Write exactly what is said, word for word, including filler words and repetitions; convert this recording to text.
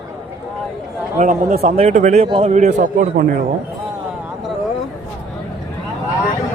நம்ம வந்து சந்தையை விட்டு வெளியே போனால் வீடியோஸ் அப்லோட் பண்ணிடுவோம்.